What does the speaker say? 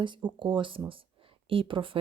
У космос, і професор.